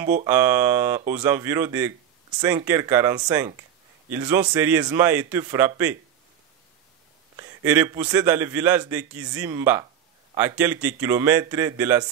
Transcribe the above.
Aux environs de 5h45, ils ont sérieusement été frappés et repoussés dans le village de Kizimba, à quelques kilomètres de la